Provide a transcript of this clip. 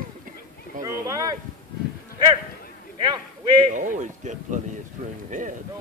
Go by. There. Down. Away. You always get plenty of string ahead.